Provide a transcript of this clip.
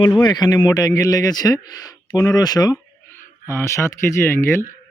বলবো এখানে মোট অ্যাঙ্গেল লেগেছে 1507 কেজি অ্যাঙ্গেল।